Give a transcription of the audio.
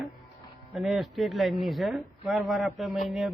અને સ્ટ્રીટ લાઇનની છે. વાર વાર આપણે મહિને.